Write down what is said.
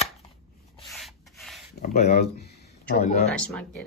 Bayağı Çok hala uğraşmak gerekiyor.